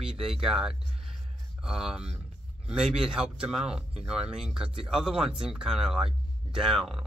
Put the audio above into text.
Maybe it helped them out, you know what I mean? Because the other one seemed kind of like down.